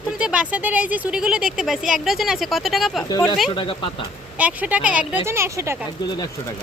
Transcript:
প্রথম যে বাচ্চাদের এই যে চুড়িগুলো দেখতে পাচ্ছি, এক ডজন আছে, কত টাকা পড়বে? 100 টাকা পাতা। 100 টাকা এক ডজন, 100 টাকা। এক ডজন 100 টাকা।